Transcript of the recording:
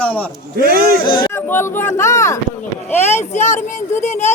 আমার বলবো না, এই চেয়ারম্যান যদি।